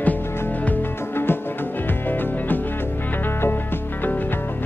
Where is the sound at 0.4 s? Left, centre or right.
Left.